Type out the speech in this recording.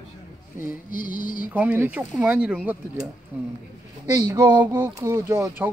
이 거미는 조그만 이런 것들이야. 이거하고.